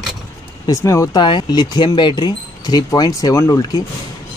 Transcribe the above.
इसमें होता है lithium battery 3.7 volt की।